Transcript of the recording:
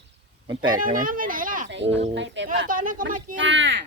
มันแตกใช่ไหม น้ำไปไหนล่ะ ใส่เยอะไปแบบว่า ตอนนั้นก็มากิน กล้า